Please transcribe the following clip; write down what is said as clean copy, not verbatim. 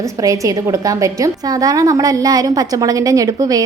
Spray ചെയ്ത് കൊടുക്കാൻ പറ്റും. സാധാരണ നമ്മളെല്ലാവരും പച്ചമുളകിന്റെ ഞെടുപ്പ്.